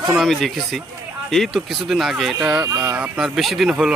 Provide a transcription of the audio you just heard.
আমি দেখেছি এই তো কিছুদিন আগে, এটা আপনার বেশি দিন হলো।